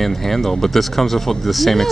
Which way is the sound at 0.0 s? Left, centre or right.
Centre.